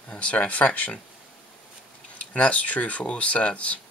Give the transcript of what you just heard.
A fraction. And that's true for all surds.